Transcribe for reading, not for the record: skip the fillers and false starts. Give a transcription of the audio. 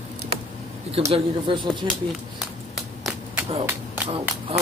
Here comes our Universal Champion. Oh, oh, oh.